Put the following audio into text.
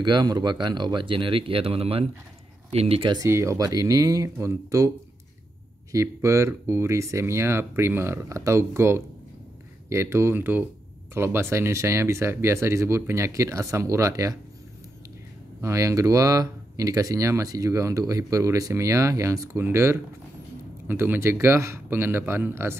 Juga merupakan obat generik ya teman-teman. Indikasi obat ini untuk hiperurisemia primer atau gout, yaitu untuk kalau bahasa Indonesianya biasa disebut penyakit asam urat ya. Nah, yang kedua, indikasinya masih juga untuk hiperurisemia yang sekunder, untuk mencegah pengendapan